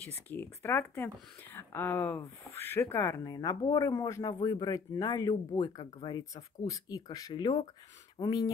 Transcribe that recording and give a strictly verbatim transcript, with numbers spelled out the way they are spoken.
Экстракты. Шикарные наборы можно выбрать на любой, как говорится, вкус и кошелек. У меня